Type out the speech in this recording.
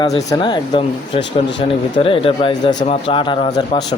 কাজ হচ্ছে না, একদম ফ্রেশ কন্ডিশনের ভিতরে। এটার প্রাইস দেওয়া আছে মাত্র 18,500।